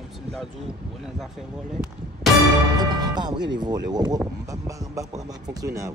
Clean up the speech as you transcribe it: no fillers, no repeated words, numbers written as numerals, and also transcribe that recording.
Kòmsi m ta di w, ou nan zafè vòlè? M pa rele vòlè, m pa fonksyone avè w.